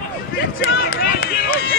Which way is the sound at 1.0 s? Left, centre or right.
Left.